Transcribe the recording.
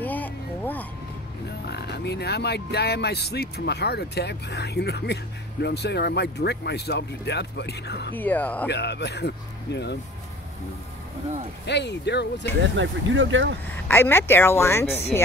Get what? You know, I mean, I might die in my sleep from a heart attack, but, you know what I mean? You know what I'm saying? Or I might drink myself to death, but, you know. Yeah. Yeah, but, you know. Hey, Daryl, what's that? That's my friend. You know Daryl? I met Daryl once. Yeah.